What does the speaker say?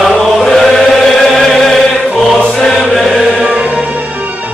Lo lejos se ve.